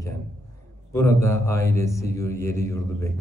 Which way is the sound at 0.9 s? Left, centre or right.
Centre.